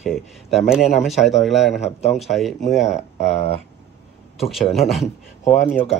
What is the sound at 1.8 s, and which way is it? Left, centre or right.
Speech, left.